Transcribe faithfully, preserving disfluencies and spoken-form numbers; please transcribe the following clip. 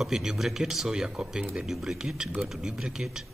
Copy duplicate. So we are copying the duplicate. Go to duplicate.